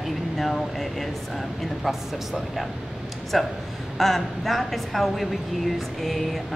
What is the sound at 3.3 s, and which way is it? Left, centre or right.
A woman's voice, centre.